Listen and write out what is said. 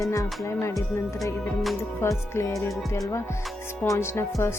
ಇದನ್ನು ಅಪ್ಲೈ ಮಾಡಿದ ನಂತರ ಇದರ ಮೇಲೆ ಫಸ್ಟ್ ಲೇಯರ್ ಇರುತ್ತೆ ಅಲ್ವಾ, ಸ್ಪಾಂಜ್ನ ಫಸ್ಟ್.